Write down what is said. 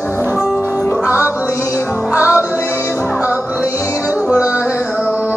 I believe, I believe, I believe in what I am.